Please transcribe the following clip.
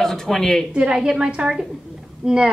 28. Did I hit my target? No.